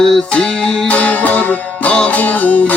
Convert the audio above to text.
Sesi var, ahu.